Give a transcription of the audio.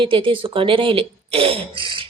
तेथे सुखाने राहिले.